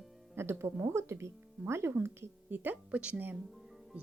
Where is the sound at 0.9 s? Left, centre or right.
Right.